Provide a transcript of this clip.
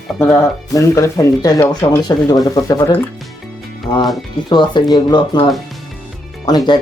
আপনারা maroon colour fan নিতে চাইলে অবশ্যই আমাদের সাথে যোগাযোগ করতে পারেন। আর কিছু আছে যেগুলো আপনার অনেক জায়গায়।